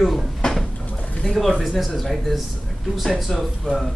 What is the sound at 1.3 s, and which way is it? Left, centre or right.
Speech, centre.